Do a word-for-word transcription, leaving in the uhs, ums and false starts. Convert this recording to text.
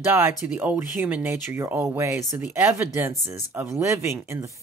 Die to the old human nature, your old ways. So the evidences of living in the